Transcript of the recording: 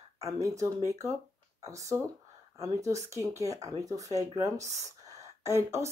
I'm into makeup also. I'm into skincare. I'm into fragrance, and also.